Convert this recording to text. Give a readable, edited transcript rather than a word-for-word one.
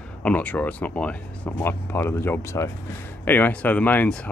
I'm not sure, it's not my part of the job. So anyway, so the mains